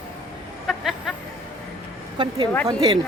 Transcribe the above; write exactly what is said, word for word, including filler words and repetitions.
คอนเทนต์คอนเทนต์.